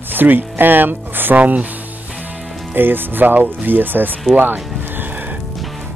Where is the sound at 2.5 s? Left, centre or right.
Centre.